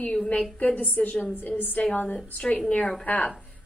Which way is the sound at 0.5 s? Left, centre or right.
Left.